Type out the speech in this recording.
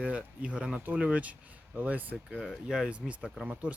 Ігор Анатолійович Лесик, я із міста Краматорськ.